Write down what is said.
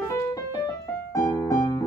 (no speech)